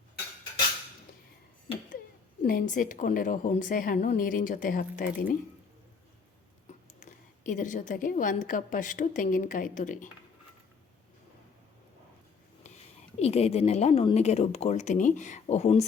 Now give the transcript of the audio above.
ಮತ್ತು ನೆನೆಸಿಟ್ಕೊಂಡಿರೋ ಹುಣಸೆ ಹಣ್ಣು ನೀರಿನ ಜೊತೆ ಹಾಕ್ತಾಯಿದ್ದೀನಿ. ಇದ್ರ ಜೊತೆಗೆ 1 ಕಪ್ಪಷ್ಟು ತೆಂಗಿನಕಾಯಿ ತುರಿ. ಈಗ ಇದನ್ನೆಲ್ಲ ನುಣ್ಣಗೆ ರುಬ್ಕೊಳ್ತೀನಿ. ಹುಣಸೆ.